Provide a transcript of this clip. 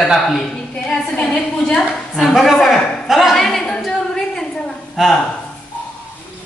आपली. ठीक आहे, असं काही नाही पूजा. हा, बघा बघा, चला. नाही नाही, तुमच्या बरोबर येते ना, चला. हा.